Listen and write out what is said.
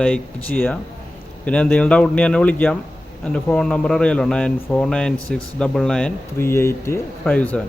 Like ചെയ്യുക. പിന്നെ എന്തെങ്കിലും ഡൗട്ടിന് എന്നെ വിളിക്കാം. എന്റെ ഫോൺ നമ്പർ അറിയാലോ, 9496993857.